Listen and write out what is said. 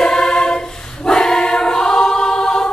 Where all